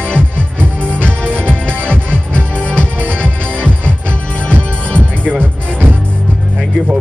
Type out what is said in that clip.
Thank you, ma'am. Thank you for.